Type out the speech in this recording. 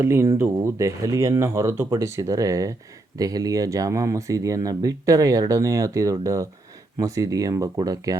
ಇಂದು ದೆಹಲಿಯನ್ನು ಹೊರತುಪಡಿಸಿದರೆ, ದೆಹಲಿಯ ಜಾಮಾ ಮಸೀದಿಯನ್ನು ಬಿಟ್ಟರೆ ಎರಡನೇ ಅತಿ ದೊಡ್ಡ ಮಸೀದಿ ಎಂಬ ಕೂಡ.